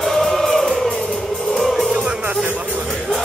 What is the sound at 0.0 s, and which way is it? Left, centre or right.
Music, centre.